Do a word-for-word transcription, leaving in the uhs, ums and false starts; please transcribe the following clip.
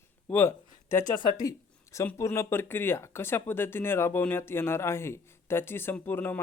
व त्याच्यासाठी संपूर्ण प्रक्रिया कशा पद्धतीने राबवण्यात येणार आहे, त्याची संपूर्ण.